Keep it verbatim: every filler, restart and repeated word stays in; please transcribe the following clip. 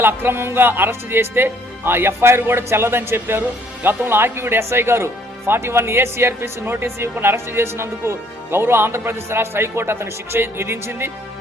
అక్రమంగా అరెస్ట్ చేస్తే ఆ ఎఫ్ఐఆర్ కూడా చెల్లదని చెప్పారు. గతంలో ఆకివీడు ఎస్ఐ గారు forty one A C R P C notice ఇవ్వకుండా అరెస్ట్ చేసినందుకు గౌరవ ఆంధ్రప్రదేశ్ రాష్ట్ర హైకోర్టు అతని శిక్ష విధించింది.